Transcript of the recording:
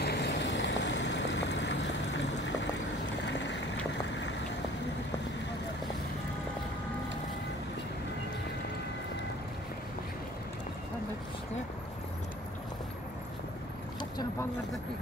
Кандай күчтүү. Жана балалар да.